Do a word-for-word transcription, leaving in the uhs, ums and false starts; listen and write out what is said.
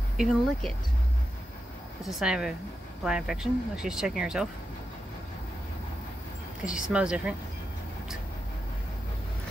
Even lick it. It's a sign of a bladder infection. Like she's checking herself. Because she smells different.